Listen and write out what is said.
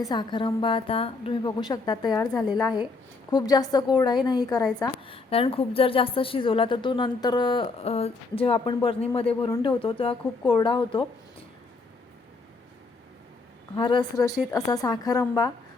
साखर आंबा आता तुम्ही बघू शकता तयार झालेला आहे. खूप जास्त कोरडाही नाही करायचा, कारण खूप जर जास्त शिजवला तर तो नंतर जेव्हा आपण बरणीमध्ये भरून ठेवतो तेव्हा खूप कोरडा होतो. हा रसरशीत असा साखर आंबा.